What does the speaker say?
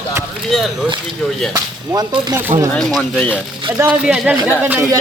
દારૂ યાર, લોહી પી ગયો યાર. માનતો જ નહીં કોઈ. નહીં માનતો યાર. એ તમે 2000 લીધા કે નહીં?